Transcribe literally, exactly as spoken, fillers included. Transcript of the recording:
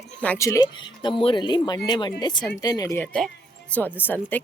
Actually ನಮ್ಮೂರಲ್ಲಿ Monday Monday ಸಂತೆ ನಡೆಯುತ್ತೆ. ಸೊ ಅದು ಸಂತೆ.